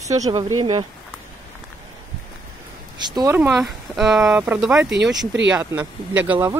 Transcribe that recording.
Все же во время шторма продувает и не очень приятно для головы.